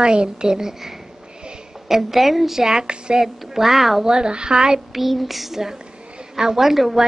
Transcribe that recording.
Lion didn't. And then Jack said, "Wow, what a high beanstalk. I wonder what